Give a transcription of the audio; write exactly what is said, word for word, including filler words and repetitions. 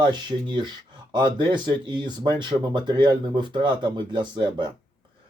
Краще, ніж А десять, і з меншими матеріальними втратами для себе.